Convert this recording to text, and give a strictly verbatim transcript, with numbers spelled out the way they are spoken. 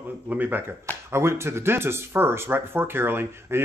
Let me back up. I went to the dentist first, right before caroling, and